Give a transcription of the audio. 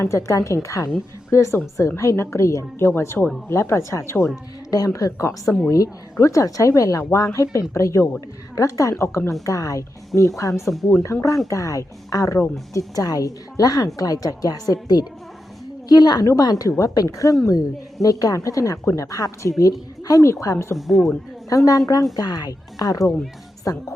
จัดการแข่งขันเพื่อส่งเสริมให้นักเรียน เยาวชน และประชาชนในอำเภอเกาะสมุย รู้จักใช้เวลาว่างให้เป็นประโยชน์ รักการออกกำลังกาย มีความสมบูรณ์ทั้งร่างกาย อารมณ์ จิตใจ และห่างไกลจากยาเสพติด กีฬาอนุบาลถือว่าเป็นเครื่องมือในการพัฒนาคุณภาพชีวิต ให้มีความสมบูรณ์ทั้งด้านร่างกาย อารมณ์ สังคม